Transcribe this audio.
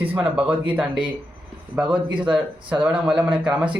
మన భగవద్గీత అండి. భగవద్గీత చదవడం వల్ల మన క్రమశిక్షణ.